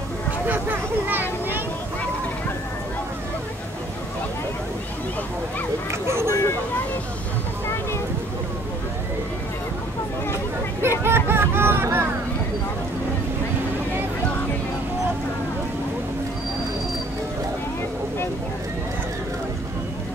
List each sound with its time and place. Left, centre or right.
0.5 s speech: right
5.9 s speech: right
10.3 s hubbub: right